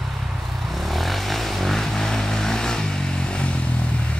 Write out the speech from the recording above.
(no speech)